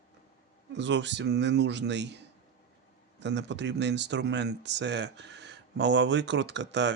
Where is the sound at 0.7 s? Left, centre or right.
Right.